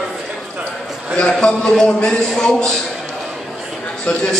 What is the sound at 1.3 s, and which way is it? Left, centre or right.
A man's voice, centre.